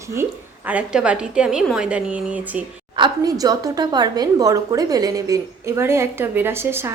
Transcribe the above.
ঘি আর একটা বাটিতে আমি ময়দা নিয়ে নিয়েছি। আপনি যতটা পারবেন বড় করে বেলে নেবেন। এবারে একটা ব্রাশের সাহায্যে।